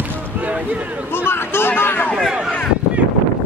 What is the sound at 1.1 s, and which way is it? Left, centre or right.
Speech, left.